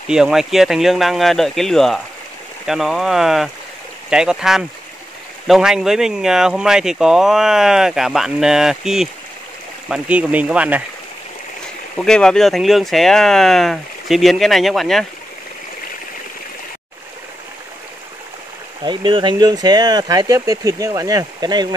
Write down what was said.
Thì ở ngoài kia Thành Lương đang đợi cái lửa cho nó cháy có than. Đồng hành với mình hôm nay thì có cả bạn Ki, bạn Ki của mình các bạn này. Ok, và bây giờ Thành Lương sẽ chế biến cái này nhé các bạn nhé. Đấy, bây giờ Thành Lương sẽ thái tiếp cái thịt nhé các bạn nhé. Cái này lúc